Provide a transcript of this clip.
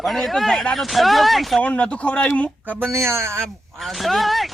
પણ એ તો ઝાડા તો થઈ ગયો, પણ સવણ નતું ખવડાવ્યું હું. ખબર નહીં આ.